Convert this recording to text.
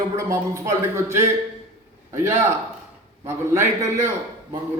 మా మున్సిపాలిటీకి వచ్చి, అయ్యా మాకు లైట్లు లేవు, మాకు.